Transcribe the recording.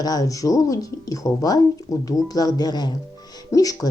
Жолуді і ховають у дуплах дерев, між.